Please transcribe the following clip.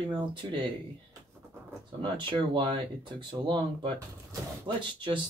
Email today. So I'm not sure why it took so long, but let's just